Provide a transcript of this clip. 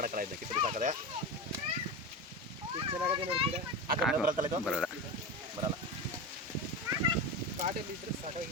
ಮಾಡಕ್ಕಲ್ಲ ಇದನ್ನ ಕಿತ್ತು ಬಿಸಾಕದೆ. ಚೆನ್ನಾಗದೆ ನೋಡಿ ಗಿಡ. ಹಾಕೋ, ಬರತ್ತಲ್ಲ ಇದು? ಬರಲ್ಲ. ಬರಲ್ಲ. ಪಾಟಲ್ಲಿ ಇದ್ರೆ ಸಾಕಾಗಿ.